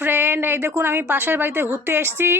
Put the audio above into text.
Friend, এই দেখুন আমি পাশের বাড়িতে ঘুরতে এসেছি।